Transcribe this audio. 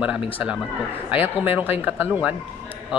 Maraming salamat po. Ayan, kung meron kayong katanungan,